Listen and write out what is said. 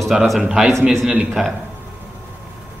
1728 में इसने लिखा है।